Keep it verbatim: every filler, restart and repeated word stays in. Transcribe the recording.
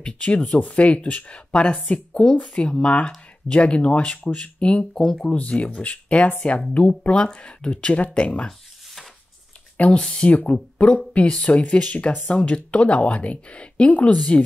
Repetidos ou feitos para se confirmar diagnósticos inconclusivos. Essa é a dupla do tira-teima. É um ciclo propício à investigação de toda a ordem, inclusive.